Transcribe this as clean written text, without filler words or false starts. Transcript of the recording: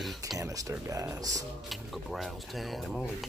Canister, guys. Brownstown. Moly.